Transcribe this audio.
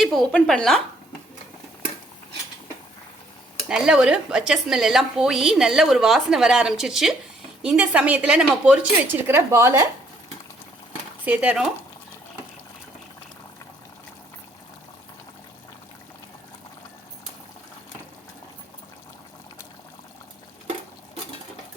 இப்போ ஓப்பன் பண்ணலாம். நல்ல ஒரு பச்சை ஸ்மெல் எல்லாம் போய் நல்ல ஒரு வாசனை வர ஆரம்பிச்சிருச்சு. இந்த சமயத்தில் நம்ம பொரிச்சு வச்சிருக்கிற பாலை சேர்த்துறோம்.